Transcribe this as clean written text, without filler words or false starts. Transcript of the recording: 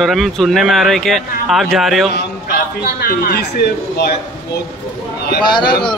और हम सुनने में आ रहा है कि आप जा रहे हो। काफ़ी तेजी से वो।